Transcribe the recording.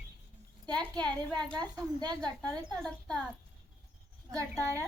त्या कॅरी बॅगा समध्या गटारीत अडकतात. गटाऱ्या.